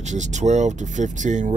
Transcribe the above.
Which is 12 to 15.